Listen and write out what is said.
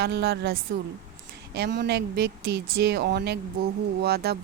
আল্লাহর রাসূল, এমন এক ব্যক্তি যে অনেক বহু ওয়াদা।